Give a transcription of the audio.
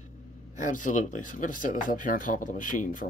Absolutely. So I'm going to set this up here on top of the machine for a